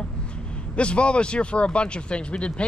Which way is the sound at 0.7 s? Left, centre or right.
Left.